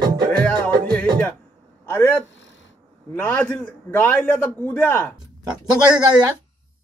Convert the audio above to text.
अरे यार, आवाज ये है क्या? अरे नाच गाय ले तब कूद्या। तो कैसे गाए यार?